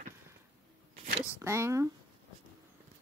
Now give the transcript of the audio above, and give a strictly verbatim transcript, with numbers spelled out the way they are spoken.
This thing.